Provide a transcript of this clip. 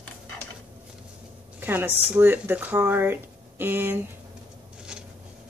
Kind of slip the card in.